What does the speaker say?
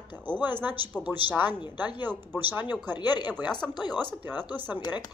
Ovo je znači poboljšanje. Da li je poboljšanje u karijeri? Evo, ja sam to i osjetila, zato sam i rekla.